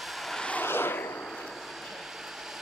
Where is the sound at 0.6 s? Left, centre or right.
Left.